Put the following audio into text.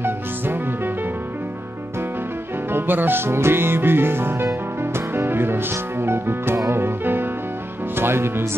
Zamro, obaraš alibi, biraš ulogu kao haljinu.